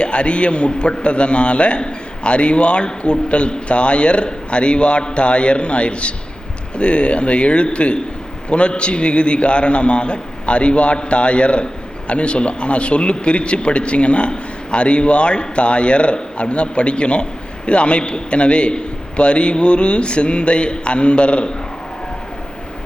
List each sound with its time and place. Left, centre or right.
0.0 s a man's voice: left